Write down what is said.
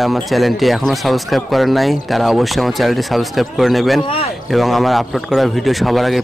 আমার চ্যানেলটি এখনও সাবস্ক্রাইব করেন নাই তারা অবশ্যই আমার চ্যানেলটি সাবস্ক্রাইব করে নেবেন এবং আমার আপলোড করা ভিডিও সবার আগে।